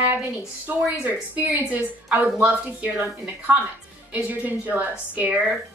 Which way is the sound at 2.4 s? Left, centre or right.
Centre.